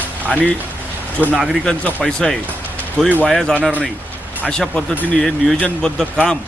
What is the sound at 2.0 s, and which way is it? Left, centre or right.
Speech, centre.